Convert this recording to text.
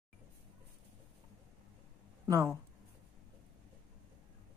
Now.